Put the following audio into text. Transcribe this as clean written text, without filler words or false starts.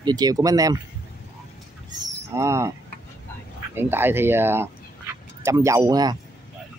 Giờ chiều của mấy anh em. Hiện tại thì châm dầu nha.